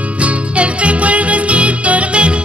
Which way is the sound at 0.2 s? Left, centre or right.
Right.